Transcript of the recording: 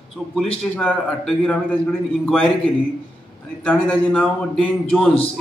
सो police स्टेशनार हाडटगीर आमी ताजे कडेन इन्क्वायरी केली आनी ताणें ताजें नांव डेन जोन्स.